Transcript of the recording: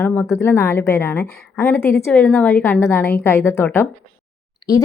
മൊത്തത്തിൽ 4 പേരാണ്. അങ്ങനെ തിരിച്ചു വരുന്ന വഴി കണ്ടതാണ് ഈ കൈതത്തോട്ടം. ഇത്.